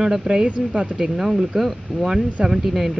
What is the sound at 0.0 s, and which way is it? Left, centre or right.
Speech, centre.